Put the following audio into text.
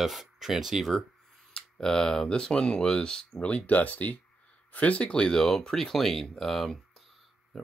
Transceiver. This one was really dusty. Physically, though, pretty clean.